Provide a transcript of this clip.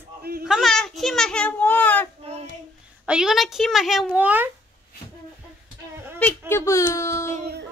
Come on, keep my hand warm. Are you gonna keep my hand warm? Peekaboo.